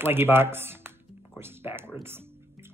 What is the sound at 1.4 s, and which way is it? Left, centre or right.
Music, right.